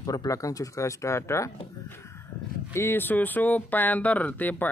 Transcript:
Belakang juga sudah ada. Isuzu Panther tipe.